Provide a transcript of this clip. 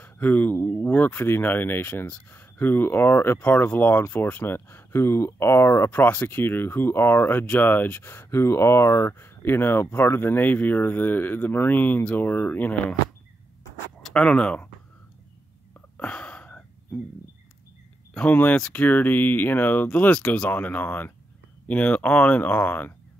who work for the United Nations, who are a part of law enforcement, who are a prosecutor, who are a judge, who are, you know, part of the Navy or the Marines or, you know, I don't know, Homeland Security, you know, the list goes on and on, you know, on and on.